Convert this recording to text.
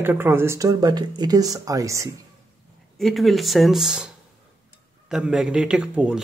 Like a transistor, but it is IC. It will sense the magnetic pole.